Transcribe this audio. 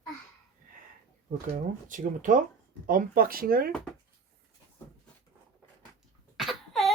볼까요? 지금부터 언박싱을.